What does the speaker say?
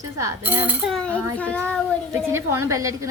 സാധനമാണ്. ഇപ്പച്ചിന്റെ ഫോൺ ബെല്ലടിക്കണ.